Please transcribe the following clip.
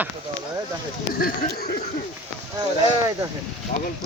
এই দেখেন।